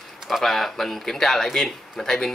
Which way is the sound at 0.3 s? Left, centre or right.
Centre.